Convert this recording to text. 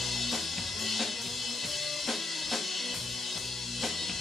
(no speech)